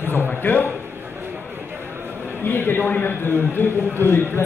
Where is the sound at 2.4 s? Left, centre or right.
Left.